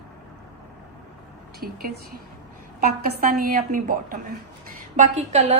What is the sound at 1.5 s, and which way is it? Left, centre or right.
Speech, right.